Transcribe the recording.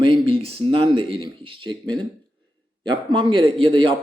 Domain bilgisinden de elim hiç çekmedim. Yapmam gerek ya da.